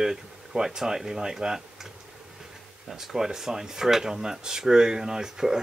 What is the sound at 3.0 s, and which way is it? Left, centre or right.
Speech, centre.